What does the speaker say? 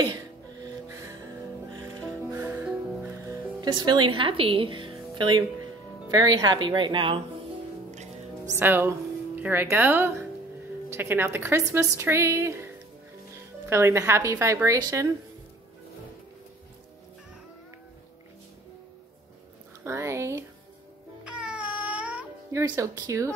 Just feeling happy, feeling very happy right now. So here I go, checking out the Christmas tree, feeling the happy vibration. Hi. You're so cute.